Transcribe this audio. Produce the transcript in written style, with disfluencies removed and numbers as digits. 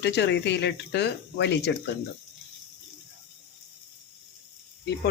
ചെറിയ തീയിലിട്ടിട്ട് വലിച്ചെടുത്തിട്ടുണ്ട്. ഈ.